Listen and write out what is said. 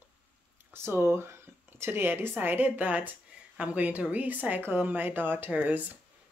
So today I decided that I'm going to recycle my daughter's